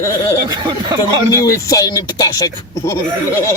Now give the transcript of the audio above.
Ten miły, fajny ptaszek.